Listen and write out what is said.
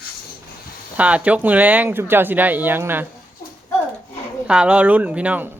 ถ้าจกมื้อแลง ซุมเจ้าสิได้อีหยังนะ ถ้ารอลุ้นพี่น้อง